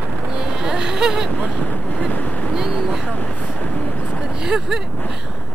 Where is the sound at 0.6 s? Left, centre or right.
Centre.